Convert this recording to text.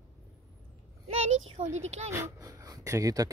Nee, niet die grote, die kleine. Krijg ik dat.